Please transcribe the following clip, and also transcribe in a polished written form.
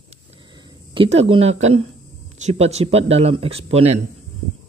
Kita gunakan sifat-sifat dalam eksponen.